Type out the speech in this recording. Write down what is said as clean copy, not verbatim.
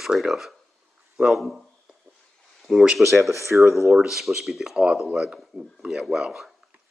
Afraid of? Well, when we're supposed to have the fear of the Lord, it's supposed to be the awe of the Lord. Yeah, wow.